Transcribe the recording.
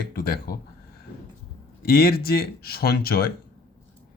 একটু দেখো, এর যে সঞ্চয়।